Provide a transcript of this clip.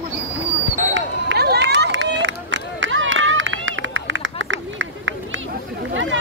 يلا يا أهلي.